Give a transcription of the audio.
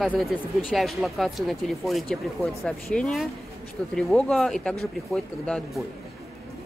Оказывается, если включаешь локацию на телефоне, тебе приходит сообщение, что тревога, и также приходит, когда отбой.